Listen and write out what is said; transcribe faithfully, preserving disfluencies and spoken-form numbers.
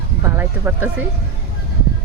বালাইতে পারতেছি।